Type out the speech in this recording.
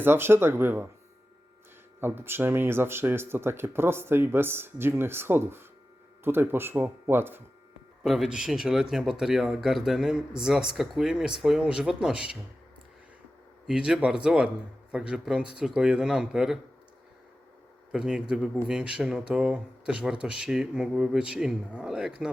Zawsze tak bywa. Albo przynajmniej nie zawsze jest to takie proste i bez dziwnych schodów. Tutaj poszło łatwo. Prawie 10-letnia bateria Gardeny zaskakuje mnie swoją żywotnością. Idzie bardzo ładnie. Fakt, że prąd tylko 1 amper. Pewnie gdyby był większy, no to też wartości mogłyby być inne, ale jak na